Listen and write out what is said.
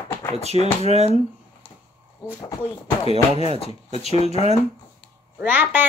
The children 웃고 있어. 오케이, 영어를 해야지. The children Laugh.